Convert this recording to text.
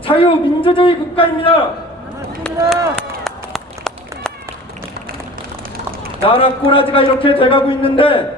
자유민주주의 국가입니다. 나라 꼬라지가 이렇게 돼가고 있는데.